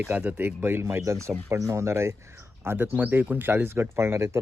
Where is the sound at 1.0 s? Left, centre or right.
Right.